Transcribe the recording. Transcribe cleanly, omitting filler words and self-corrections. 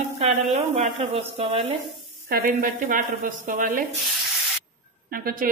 కాడల్లో water పోసుకోవాలి, కర్రీని బట్టి వాటర్ పోసుకోవాలి. నాకు కొంచెం.